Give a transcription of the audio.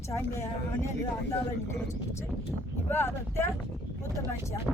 சாமி அணையில் அந்த ஆளை நிற்க வச்சு பிடிச்சி இவ அதைத்தான் கூத்தனாச்சி.